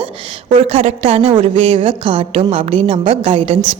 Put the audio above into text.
ஒரு கரெக்டான ஒரு வேவை காட்டும் அப்படின்னு நம்ம கைடன்ஸ்.